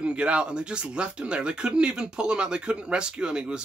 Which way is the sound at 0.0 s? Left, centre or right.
Right.